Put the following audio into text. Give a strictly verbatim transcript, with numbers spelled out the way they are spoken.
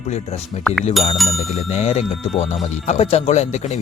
Dress material വേണമെന്നുണ്ടെങ്കിൽ നേരെ ഇങ്ങോട്ട് പോന്നാൽ മതി. അപ്പൊ ചങ്കോളം, എന്തൊക്കെയാണ്?